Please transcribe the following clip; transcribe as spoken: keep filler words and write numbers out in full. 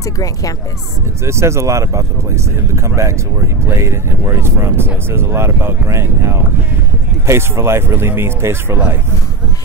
To Grant campus. It, it says a lot about the place, him to come back to where he played and, and where he's from. So it says a lot about Grant and how Pacer for Life really means Pacer for Life.